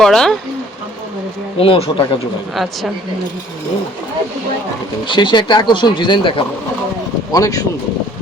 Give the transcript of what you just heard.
করা। 1500 টাকা জোড়া। আচ্ছা। শেষে একটা আকর্ষণ ডিজাইন দেখাবো, অনেক সুন্দর।